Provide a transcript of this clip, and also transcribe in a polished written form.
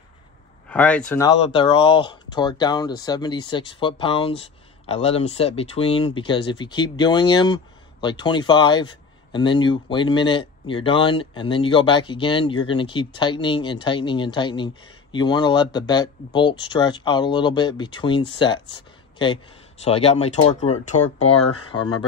All right, so now that they're all torqued down to 76 foot-pounds, I let them sit between, because if you keep doing them like 25 and then you wait a minute, you're done, and then you go back again, you're going to keep tightening and tightening and tightening. You want to let the bolt stretch out a little bit between sets. Okay, so I got my torque bar or my